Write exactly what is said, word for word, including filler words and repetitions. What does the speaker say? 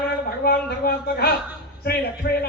Bhagavan సర్వాత్మక Shri Lakshmi.